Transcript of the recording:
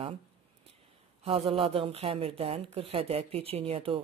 Hazırladığım xəmirdən 40 ədəd peçeniyə doğrayıram.